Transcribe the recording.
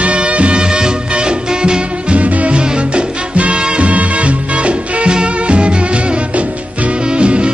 (no speech)